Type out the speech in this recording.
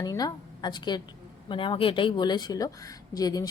না, আজকে মানে আমাকে এটাই বলেছিল যেদিন।